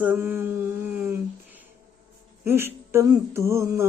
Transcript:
ഇഷ്ടം തോന്നാ.